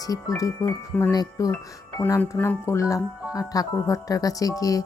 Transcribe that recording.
পুজো মানে একটু প্রণাম টনাম করলাম। আর ঠাকুর ঘরটার কাছে গিয়ে।